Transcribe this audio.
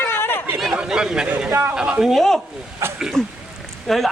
โอ้โห